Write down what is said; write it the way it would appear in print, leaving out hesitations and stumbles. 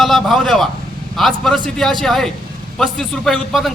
भाव द्यावा. आज परिस्थिती अशी आहे, 35 रुपये उत्पादन.